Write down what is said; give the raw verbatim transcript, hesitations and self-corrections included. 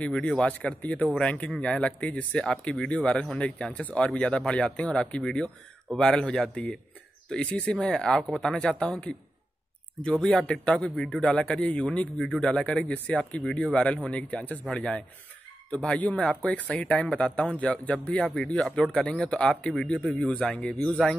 Video watch करती है तो वो रैंकिंग जाने लगती है, जिससे आपकी वीडियो वायरल होने के चांसेस और भी ज़्यादा बढ़ जाते हैं और आपकी वीडियो वायरल हो जाती है। तो इसी से मैं आपको बताना चाहता हूँ कि जो भी आप टिकटॉक पे वीडियो डाला करिए, यूनिक वीडियो डाला करिए, जिससे आपकी वीडियो वायरल होने के चांसेस बढ़ जाएँ। तो भाइयों, मैं आपको एक सही टाइम बताता हूँ, जब जब भी आप वीडियो अपलोड करेंगे तो आपकी वीडियो पे व्यूज़ आएंगे, व्यूज़ आएंगे।